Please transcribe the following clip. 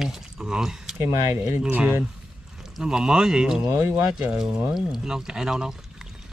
Rồi. Cái mai để lên trên. Nó mà mới thì mà mới quá trời mới mà. Đâu chạy đâu đâu.